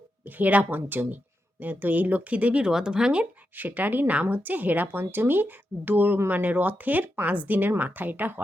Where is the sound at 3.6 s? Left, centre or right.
Right.